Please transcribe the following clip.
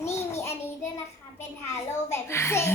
นี่มีอันนี้ด้วยนะคะ เป็นทาโร่แบบพิเศษ